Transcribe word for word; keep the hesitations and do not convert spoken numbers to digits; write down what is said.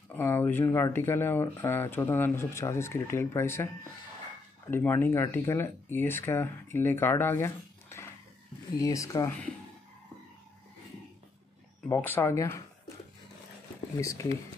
Original का article है और चौदह हज़ार नौ सौ पचास इसकी रिटेल प्राइस है। डिमांडिंग आर्टिकल है। ये इसका इनले कार्ड आ गया, ये इसका बॉक्स आ गया, इसकी।